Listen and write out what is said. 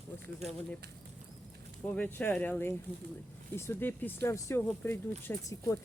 Ось уже вони повечеряли. І сюди після всього прийдуть ще ці котики.